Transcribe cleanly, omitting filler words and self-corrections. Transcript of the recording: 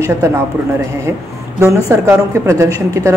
तनावपूर्ण रहे हैं। दोनों सरकारों के प्रदर्शन की तरफ।